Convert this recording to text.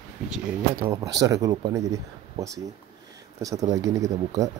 VGA-nya atau prosesor, gue lupa nih jadi posisinya. Terus satu lagi nih kita buka.